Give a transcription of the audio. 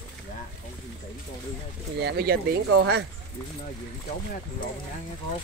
Dạ, con xin tiễn cô đi ha. Dạ, bây giờ tiễn cô ha. Đi nơi về trốn ha, thường lộ nha nghe cô.